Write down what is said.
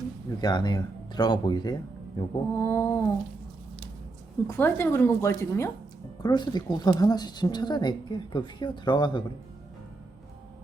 여기 안에 들어가 보이세요? 요거? 어. 그럼 그 아이 때문에 그런 건가요, 지금요? 그럴 수도 있고 우선 하나씩 지금 찾아낼게. 그 휘어 들어가서 그래.